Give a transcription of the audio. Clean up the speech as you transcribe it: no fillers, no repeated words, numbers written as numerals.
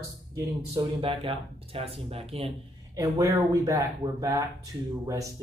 Getting sodium back out, potassium back in. And where are we back? We're back to resting.